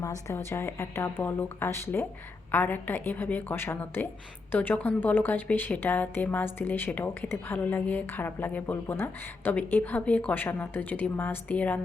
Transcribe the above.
মাছ দেওয়া যায়, একটা বলক আসলে আর একটা এভাবে কষানোতে। তো যখন বলক আসবে সেটাতে মাছ দিলে সেটাও খেতে ভালো লাগে, খারাপ লাগে বলবো না। তবে এভাবে কষানোতে যদি মাছ দিয়ে রান্না।